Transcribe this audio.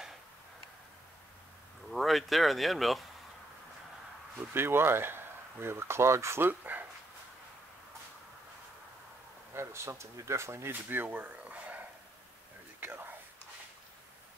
Right there in the end mill would be why we have a clogged flute. That is something you definitely need to be aware of. There you go.